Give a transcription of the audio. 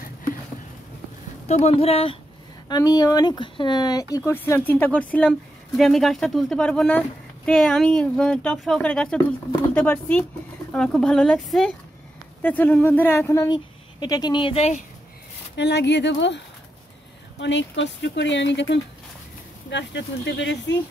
তো বন্ধুরা, আমি অনেক করছিলাম, চিন্তা করছিলাম যে আমি গাছটা তুলতে পারবো না, তে আমি টপ সহকারে গাছটা তুলতে পারছি, আমার খুব ভালো লাগছে। তা চলুন বন্ধুরা, এখন আমি এটাকে নিয়ে যাই, লাগিয়ে দেবো। অনেক কষ্ট করে আমি যখন গাছটা তুলতে পেরেছি।